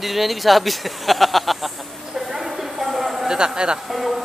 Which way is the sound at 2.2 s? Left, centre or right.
Centre.